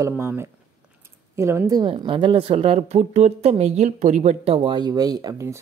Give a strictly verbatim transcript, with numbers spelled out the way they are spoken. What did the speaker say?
மாமே. இதில் வந்து முதல்ல சொல்கிறாரு, பூட்டுவத்த மெய்யில் பொறிபட்ட வாயுவை அப்படின்னு.